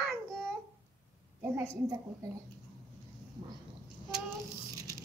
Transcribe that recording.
عندي. ماشي انت كل كده. ماشي.